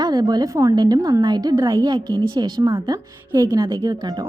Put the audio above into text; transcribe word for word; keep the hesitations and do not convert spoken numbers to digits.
അതേപോലെ ഫോണ്ടൻറ്റും നന്നായിട്ട് ഡ്രൈ ആക്കിയതിന് ശേഷം മാത്രം കേക്കിനകത്തേക്ക് വെക്കാം കേട്ടോ.